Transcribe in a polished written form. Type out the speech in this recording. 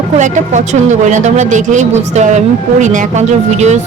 খুব একটা পছন্দ করি না, তোমরা দেখলেই বুঝতে পারবে আমি পরি না, একমাত্র ভিডিও।